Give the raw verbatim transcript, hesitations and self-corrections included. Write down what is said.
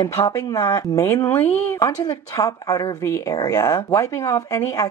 And popping that mainly onto the top outer V area, wiping off any